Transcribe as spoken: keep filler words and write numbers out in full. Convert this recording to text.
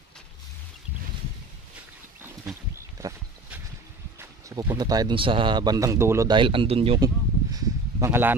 Tara. So pupunta tayo dun sa bandang dulo dahil andun yung mga lana.